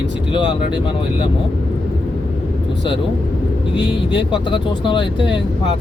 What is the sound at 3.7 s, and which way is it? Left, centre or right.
Speech, centre.